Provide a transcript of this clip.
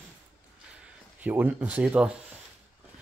Hier unten seht ihr,